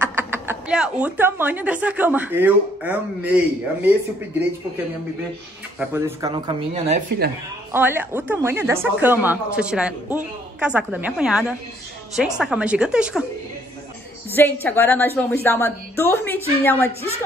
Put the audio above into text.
Olha o tamanho dessa cama. Eu amei, amei esse upgrade porque a minha bebê vai poder ficar no caminho, né, filha? Olha o tamanho dessa cama. Deixa eu tirar o casaco da minha cunhada. Gente, essa cama é gigantesca. Gente, agora nós vamos dar uma dormidinha, uma descansada.